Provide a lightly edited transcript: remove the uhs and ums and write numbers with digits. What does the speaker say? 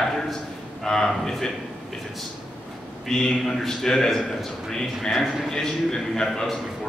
If it's being understood as a range management issue, then we have folks in the